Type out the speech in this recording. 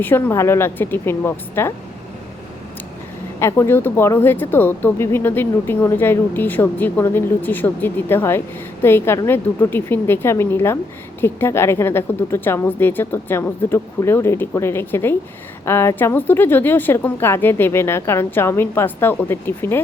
ভীষণ ভালো লাগছে টিফিন বক্সটা। এখন যেহেতু বড় হয়েছে তো বিভিন্ন দিন রুটিন অনুযায়ী রুটি সবজি, কোনো দিন লুচি সবজি দিতে হয়, তো এই কারণে দুটো টিফিন দেখে আমি নিলাম ঠিকঠাক। আর এখানে দেখো দুটো চামচ দিয়েছে, তো চামচ দুটো খুলেও রেডি করে রেখে দেই। আর চামচ দুটো যদিও সেরকম কাজে দেবে না, কারণ চাউমিন পাস্তা ওদের টিফিনে।